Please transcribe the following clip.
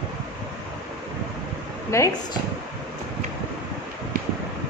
Next.